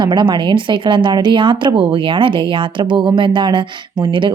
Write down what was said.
നമ്മുടെ മണിയൻ സൈക്കിൾ എന്താണ്? ഒരു യാത്ര പോവുകയാണല്ലേ? യാത്ര പോകുമ്പോൾ എന്താണ്? മുന്നിൽ